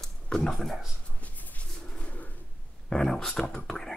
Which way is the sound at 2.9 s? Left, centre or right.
Centre.